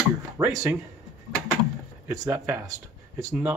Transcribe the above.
If you're racing, it's that fast. It's not.